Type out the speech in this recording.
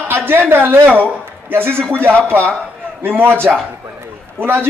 Ajenda leo ya sisi kuja hapa ni moja. Unajua.